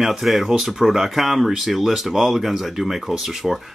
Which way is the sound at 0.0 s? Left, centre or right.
Centre.